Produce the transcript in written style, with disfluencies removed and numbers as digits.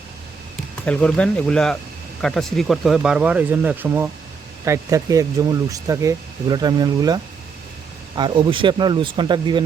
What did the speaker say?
খেয়াল করবেন, এগুলা কাটাছিঁড়ি করতে হয় বারবার, এই জন্য একসময় টাইট থাকে, একসময় লুজ থাকে এগুলো টার্মিনালগুলা। আর অবশ্যই আপনারা লুজ কন্ট্যাক্ট দিবেন।